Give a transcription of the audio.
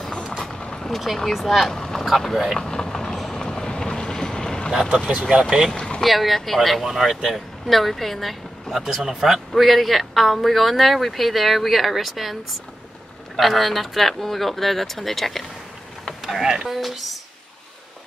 You can't use that. Copyright. Not the place we gotta pay? Yeah, we gotta pay in there. Or the one right there? No, we pay in there. Not this one in front? We gotta get, we go in there, we pay there, we get our wristbands. And then after that, when we go over there, that's when they check it. Alright.